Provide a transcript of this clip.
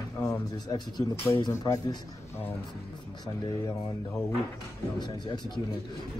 Just executing the plays in practice from Sunday on the whole week. You know what I'm saying? Just executing it.